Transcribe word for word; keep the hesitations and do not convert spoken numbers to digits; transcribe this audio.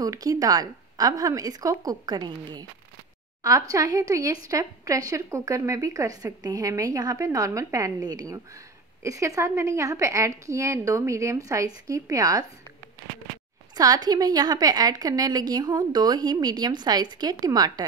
मसूर की दाल। अब हम इसको कुक करेंगे। आप चाहें तो ये step pressure cooker में भी कर सकते हैं। मैं यहाँ पे नॉर्मल पैन ले रही हूँ। इसके साथ मैंने यहाँ पे ऐड किए हैं दो मीडियम साइज़ की प्याज। साथ ही मैं यहाँ पे ऐड करने लगी हूँ दो ही मीडियम साइज़ के टमाटर।